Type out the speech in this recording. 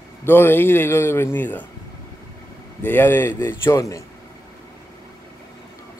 Dos de ida y dos de venida. De allá de Chone.